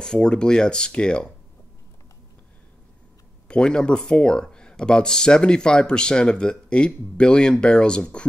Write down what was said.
Affordably at scale. Point number 4, about 75% of the 8 billion barrels of crude